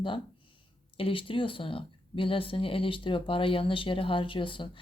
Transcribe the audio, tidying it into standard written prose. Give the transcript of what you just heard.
Eleştiriyorsun. Birileri seni eleştiriyor. Para yanlış yere harcıyorsun.